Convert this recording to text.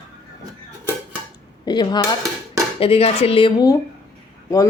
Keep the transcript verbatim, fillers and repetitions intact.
এই যে ভাত, এদিকে আছে লেবু।